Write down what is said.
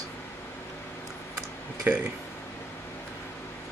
Okay.